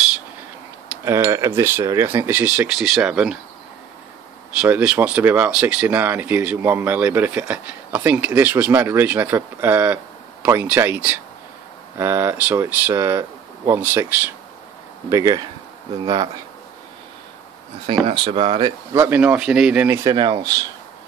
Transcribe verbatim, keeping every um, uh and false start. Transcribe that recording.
Uh, of this area. I think this is sixty-seven, so this wants to be about sixty-nine if you're using one milli, but if it, I think this was made originally for uh, point eight, uh, so it's uh, one six bigger than that. I think that's about it. Let me know if you need anything else.